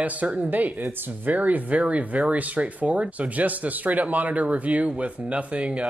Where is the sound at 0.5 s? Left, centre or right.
Right.